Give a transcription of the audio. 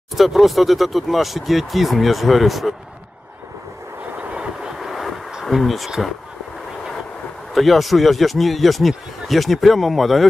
Просто вот это тут наш идиотизм, я же говорю, что умничка. Да я что, я ж не прямо мат, а я